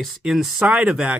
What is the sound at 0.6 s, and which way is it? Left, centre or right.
Speech, right.